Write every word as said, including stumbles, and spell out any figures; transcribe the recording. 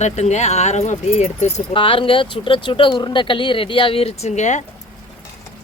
ஆரமும் அப்படியே எடுத்து வச்சு பாருங்க. சுட சுட உருண்டை களி ரெடியாகிருச்சுங்க.